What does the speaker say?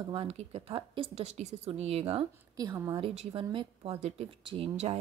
भगवान की कथा इस दृष्टि से सुनिएगा कि हमारे जीवन में एक पॉजिटिव चेंज आए।